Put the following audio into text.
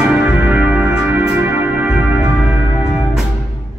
(no speech)